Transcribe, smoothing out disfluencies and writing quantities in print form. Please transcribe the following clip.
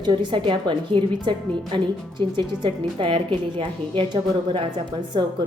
कचोरीसाठी आपण हिरवी चटणी आणि चिंचेची चटणी तयार केलेली आहे. याच्याबरोबर आज आपण सर्व करू.